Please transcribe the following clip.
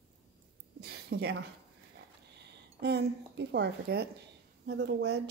Yeah. And before I forget, my little wedge.